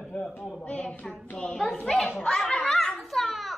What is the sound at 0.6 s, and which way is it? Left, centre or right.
Speech, left.